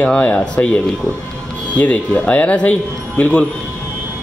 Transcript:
हाँ यार सही है बिल्कुल। ये देखिए आया ना सही बिल्कुल।